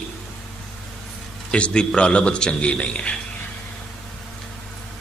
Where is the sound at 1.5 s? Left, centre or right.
Left.